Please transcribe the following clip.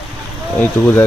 এইটুকু জায়গা।